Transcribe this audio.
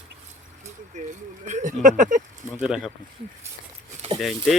ตั้งแต่นู่นเลย เบิ่งติล่ะครับ แดงเต